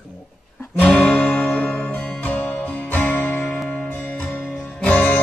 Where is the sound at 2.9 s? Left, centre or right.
Left.